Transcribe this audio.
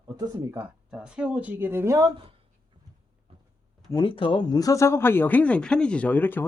어떻습니까? 자, 세워지게 되면 모니터 문서 작업하기가 굉장히 편해지죠. 이렇게.